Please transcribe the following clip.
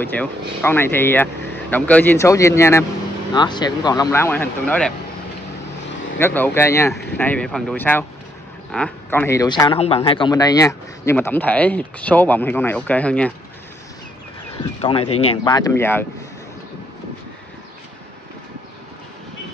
Triệu. Con này thì động cơ zin số zin nha anh em. Đó, xe cũng còn lông lá, ngoại hình tương đối đẹp, rất là ok nha. Đây về phần đùi sau. Đó, con này thì đùi sau nó không bằng hai con bên đây nha, nhưng mà tổng thể số vòng thì con này ok hơn nha. Con này thì 1.300 giờ.